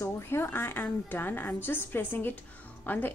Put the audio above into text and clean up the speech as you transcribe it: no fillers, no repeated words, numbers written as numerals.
So here I am done. I'm just pressing it on the